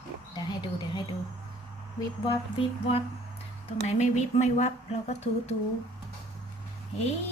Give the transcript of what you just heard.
เดี๋ยวให้ดูเดี๋ยวให้ดู วิบวับวิบวับ ตรงไหนไม่วิบไม่วับ เราก็ถูถู เฮ้ย